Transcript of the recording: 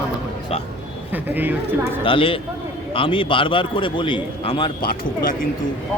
বাহ, এই হচ্ছে বিষয়। তাহলে আমি বারবার করে বলি, আমার পাঠকরা কিন্তু